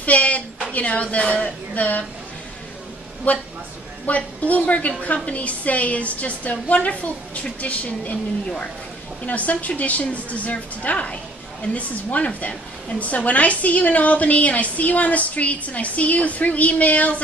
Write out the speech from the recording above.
Fed, you know, what Bloomberg and company say is just a wonderful tradition in New York. You know, some traditions deserve to die, and this is one of them. And so when I see you in Albany, and I see you on the streets, and I see you through emails.